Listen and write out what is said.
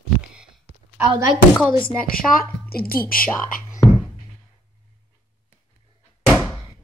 I would like to call this next shot the deep shot.